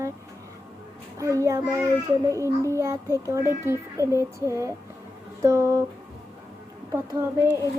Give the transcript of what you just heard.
ভাইয়া আমার জন্য ইন্ডিয়া থেকে অনেক গিফট এনেছে। তো প্রথমে।